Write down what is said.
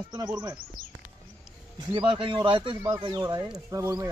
हस्तिनापुर में। पिछली बार कहीं और आए थे, इस बार कहीं और आए हस्तिनापुर में।